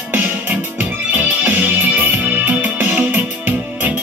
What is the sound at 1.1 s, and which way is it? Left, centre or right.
Music, right.